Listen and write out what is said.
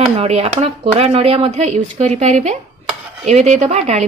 ନଡ଼ିଆ, ଆପଣ କୋରା ନଡ଼ିଆ ମଧ୍ୟ ୟୁଜ୍ କରିପାରିବେ। ଏବେ ଦେଇଦେବା ଡାଳିମ୍ବ।